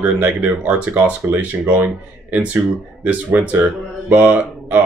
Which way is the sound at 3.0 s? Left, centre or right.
Right.